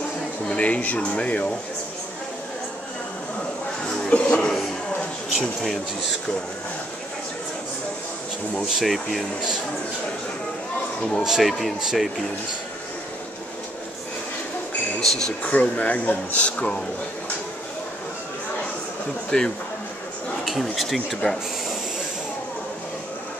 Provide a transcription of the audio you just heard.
From an Asian male. Here is a chimpanzee skull. It's Homo sapiens, Homo sapiens sapiens. Okay, this is a Cro-Magnon skull. I think they became extinct about